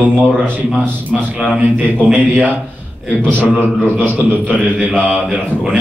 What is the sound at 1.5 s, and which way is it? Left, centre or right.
A man's voice, right.